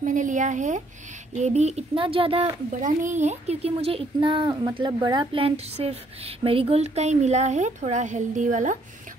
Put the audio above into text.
मैंने लिया है। ये भी इतना ज़्यादा बड़ा नहीं है क्योंकि मुझे इतना मतलब बड़ा प्लांट सिर्फ मेरीगोल्ड का ही मिला है, थोड़ा हेल्दी वाला।